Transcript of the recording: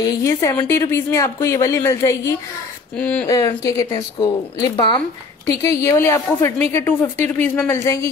ये 70 रुपीज में आपको ये वाली मिल जाएगी, क्या कहते हैं इसको, लिप बाम, ठीक है। ये वाली आपको फिटमी के 250 रुपीज में मिल जाएंगी।